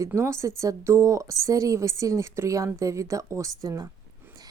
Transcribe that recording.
Відноситься до серії весільних троянд Девіда Остина.